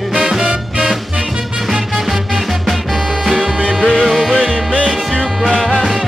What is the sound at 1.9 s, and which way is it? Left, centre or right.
Music, centre.